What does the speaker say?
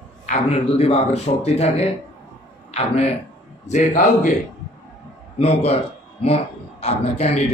আপনার যদি বাপের শক্তি থাকে, আপনি যে কাউকে নৌকার আপনার ক্যান্ডিডেট।